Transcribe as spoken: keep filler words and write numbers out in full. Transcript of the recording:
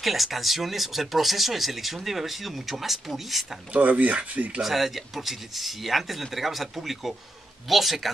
Que las canciones, o sea, el proceso de selección debe haber sido mucho más purista, ¿no? Todavía, sí, claro. O sea, ya, porque si, si antes le entregabas al público doce canciones,